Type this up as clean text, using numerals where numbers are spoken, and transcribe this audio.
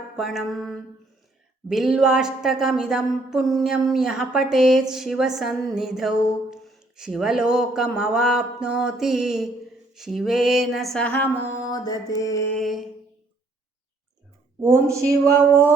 ಅರ್ಪಣಂ. ಬಿಲ್ವಾಷ್ಟಕಮಿದಂ ಪುಣ್ಯಂ ಯಃ ಪಠೇತ್ ಶಿವಸನ್ನಿಧೌ ಶಿವಲೋಕಮವಾಪ್ನೋತಿ ಶಿವೇನ ಸಹ ಮೋದತೆ. ಓಂ ಶಿವ.